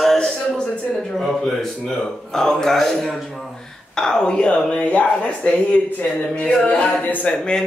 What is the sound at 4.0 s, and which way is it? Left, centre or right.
Speech, centre.